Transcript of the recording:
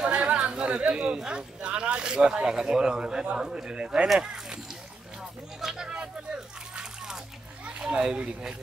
10 টাকা তাই না? না, এই বিড়ি খাই।